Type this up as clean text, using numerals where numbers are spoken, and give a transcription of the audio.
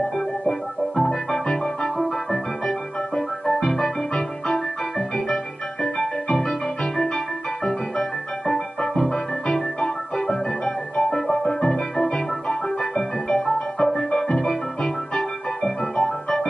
(no speech)